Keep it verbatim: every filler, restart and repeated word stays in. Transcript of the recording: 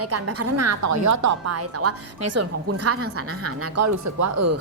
ในการไปพัฒนาต่อยอดต่อไป แต่ว่าในส่วนของคุณค่าทางสารอาหารนะก็รู้สึกว่าเออ